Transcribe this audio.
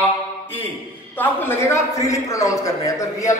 ई, तो आपको लगेगा आप फ्रीली प्रोनाउंस कर रहे हैं। तो रियल।